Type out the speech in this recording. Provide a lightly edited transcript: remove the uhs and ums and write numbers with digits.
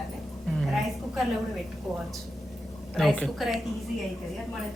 Rice కుక్కర్లో కూడా పెట్టుకోవచ్చు. రైస్ కుక్కర్ అయితే ఈజీగా అవుతుంది, కానీ మనం.